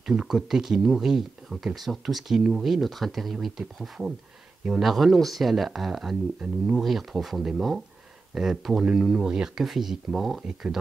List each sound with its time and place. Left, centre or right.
0.0 s speech: centre